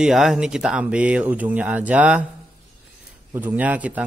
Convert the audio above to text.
Ya, ini kita ambil ujungnya aja. Ujungnya kita